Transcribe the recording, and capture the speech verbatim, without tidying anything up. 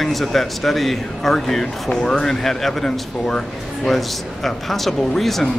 Things that that study argued for and had evidence for was a possible reason.